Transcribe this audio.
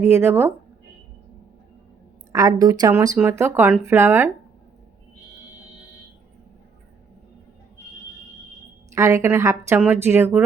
দিয়ে দেব। আর 2 চামচ মতো কর্নফ্লাওয়ার, আর এখানে হাফ চামচ জিরে গুঁড়ো।